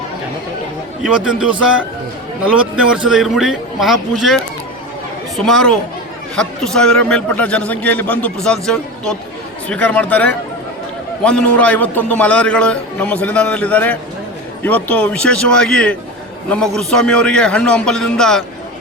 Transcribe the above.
ಇವತ್ತಿನ ದಿವಸ 40ನೇ ವರ್ಷದ ಇರುಮುಡಿ ಮಹಾಪೂಜೆ. ಸುಮಾರು 10,000 ಮೇಲ್ಪಟ್ಟ ಜನಸಂಖ್ಯೆಯಲ್ಲಿ ಬಂದು ಪ್ರಸಾದ ಸ್ವೀಕಾರ ಮಾಡ್ತಾರೆ. 151 ಮಾಲಾಧಾರಿಗಳು ನಮ್ಮ ಸನ್ನಿಧಾನದಲ್ಲಿದ್ದಾರೆ. ಇವತ್ತು ವಿಶೇಷವಾಗಿ ನಮ್ಮ ಗುರುಸ್ವಾಮಿಯವರಿಗೆ ಹಣ್ಣು ಹಂಪಲದಿಂದ.